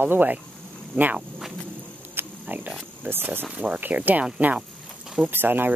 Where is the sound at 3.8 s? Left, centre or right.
Right.